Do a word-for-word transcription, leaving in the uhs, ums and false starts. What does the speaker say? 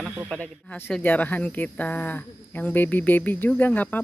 Anak pada gede. Hasil jarahan kita yang baby-baby juga nggak apa-apa.